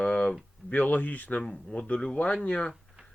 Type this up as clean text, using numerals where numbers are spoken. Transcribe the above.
Біологічне моделювання.